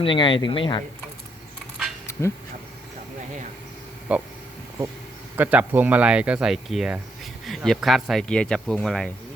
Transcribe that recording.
ยังไงถึงไม่หัก ขับไงให้หัก ก็จับพวงมาลัยก็ใส่เกียร์ เหยียบคลัตช์ใส่เกียร์จับพวงมาลัย